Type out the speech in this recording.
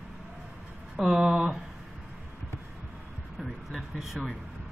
Wait, let me show you.